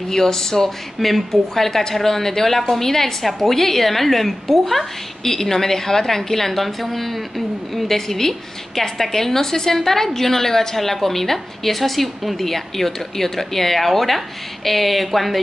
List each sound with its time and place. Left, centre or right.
0.1 s speech: centre
0.9 s speech: centre
15.1 s a sound: centre